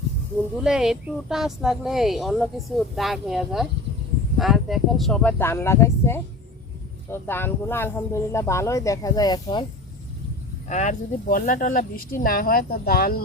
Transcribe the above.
ধুন্দুলে একটু টাচ লাগলে অন্য কিছু দাগ হয়ে যায়। আর দেখেন সবাই ধান লাগাইছে, তো ধানগুলো আলহামদুলিল্লাহ ভালোই দেখা যায় এখন। আর যদি বন্যা টন্যা বৃষ্টি না হয় তো ধান।